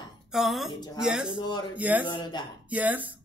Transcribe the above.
Uh-huh. Get your house in order. Yes. You're gonna die. Yes.